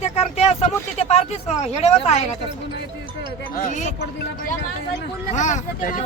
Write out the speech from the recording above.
ते कारण त्या समोरची ते पार्टी हेडेवच आहे ना त्याचं. हा.